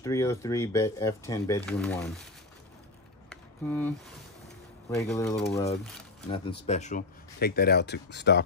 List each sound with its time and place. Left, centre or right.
0.0 s speech: centre
3.3 s a sound: centre
4.9 s speech: centre
6.6 s speech: left